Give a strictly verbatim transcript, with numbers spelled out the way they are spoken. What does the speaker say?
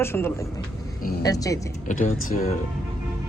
সুন্দর লাগবে এর চাইতে। এটা হচ্ছে।